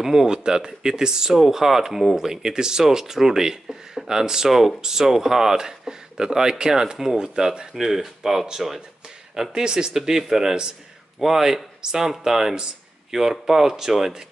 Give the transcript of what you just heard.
Move that. It is so hard moving, it is so sturdy and so hard that I can't move that new ball joint. And this is the difference why sometimes your ball joint